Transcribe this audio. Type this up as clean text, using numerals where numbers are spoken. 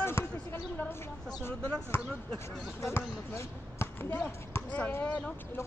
Physical yung laro nila. Sa sunod na lang, sa sunod. Hindi. Eh, no? Ilocano.